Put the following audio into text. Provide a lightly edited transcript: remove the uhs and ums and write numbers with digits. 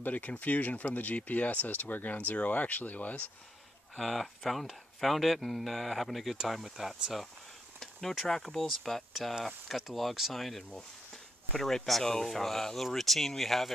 Bit of confusion from the GPS as to where ground zero actually was. Found it and having a good time with that. So no trackables, but got the log signed and we'll put it right back where we found it. A little routine we have.